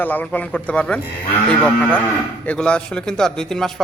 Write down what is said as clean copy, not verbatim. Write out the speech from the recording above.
লালন পালন করতে পারবেন এই বকনাটা। এগুলো আসলে কিন্তু আর 2-3 মাস।